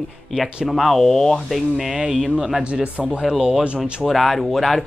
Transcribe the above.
E aqui numa ordem, né? Ir na direção do relógio, anti-horário, horário.